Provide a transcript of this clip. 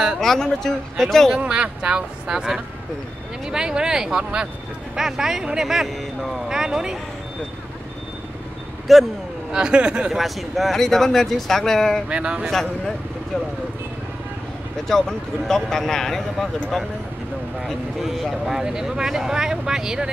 Lan ꞌmắn ꞌmá chứ. Té ꞌchạu. ꞌMá, chào, chào xin ꞌnớ. ꞌNhắng ꞌmí bái ꞌmá đây. Khón ꞌmá. Bản bái ꞌmá đây bản. À, nó đi. Cơn. Chứ ꞌva xin ꞌcọ. Ăn ꞌnị té ꞌmắn ꞌmen chính xác ꞌlẹ. ꞌMen ꞌnọ, ꞌmen ꞌnọ. Sa hưn đấy. Té ꞌchạu ꞌmắn hưn tóng tang nả ꞌnị, ꞌchớ ꞌva hưn tóng ꞌnị. ꞌPi ꞌnọng ꞌva, ꞌpi ꞌnọng ꞌva. Bái, bái, bái, ế đó.